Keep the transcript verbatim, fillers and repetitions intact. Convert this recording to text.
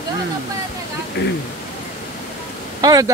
Mm. Ahora.